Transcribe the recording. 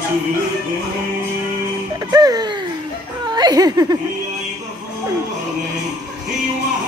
Ai.